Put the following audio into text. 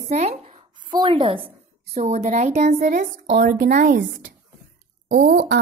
And folders. So the right answer is organized. O.